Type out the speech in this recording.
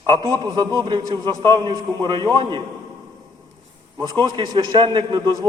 А тут, у Задубрівці, в Заставнівському районі, московський священник не дозволив.